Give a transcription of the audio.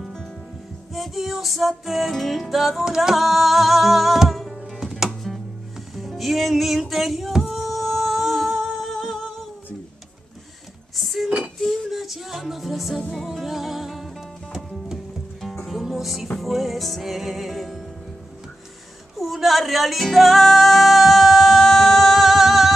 De diosa tentadora, y en mi interior sentí una llama abrasadora, como si fuese una realidad.